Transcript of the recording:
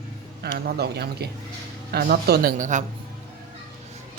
น็อตออกยังเมื่อกี้ น็อตตัวหนึ่งนะครับ